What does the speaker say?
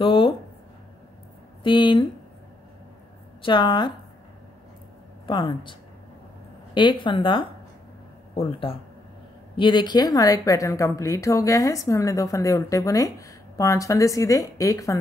2 3 4 5, एक फंदा उल्टा। ये देखिए हमारा एक पैटर्न कंप्लीट हो गया है। इसमें हमने 2 फंदे उल्टे बुने, 5 फंदे सीधे, एक फंदा।